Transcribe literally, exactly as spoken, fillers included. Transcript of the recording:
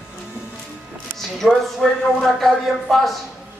Si yo sueño una Cali en paz,